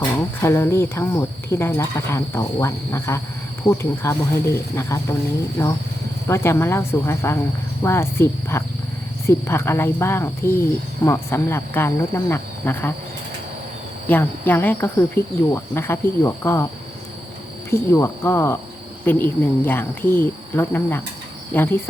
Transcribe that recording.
ของแคลอรี่ทั้งหมดที่ได้รับประทานต่อวันนะคะ พูดถึงคาร์โบไฮเดรตนะคะตัวนี้เนาะก็จะมาเล่าสู่ให้ฟังว่า 10 ผัก 10 ผักอะไรบ้างที่เหมาะสำหรับการลดน้ำหนักนะคะ อย่างแรกก็คือพริกหยวกนะคะพริกหยวกก็เป็นอีกหนึ่งอย่างที่ลดน้ำหนัก อย่างที่